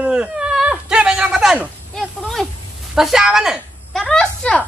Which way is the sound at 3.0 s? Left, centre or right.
Centre.